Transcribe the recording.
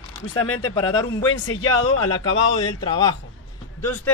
Justamente para dar un buen sellado al acabado del trabajo. Entonces.